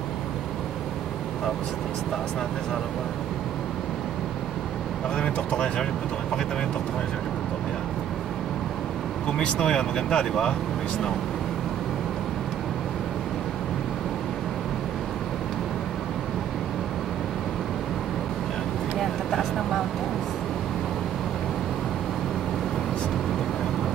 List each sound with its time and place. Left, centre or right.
5.1 s speech: left
9.4 s speech: centre
18.9 s vehicle: centre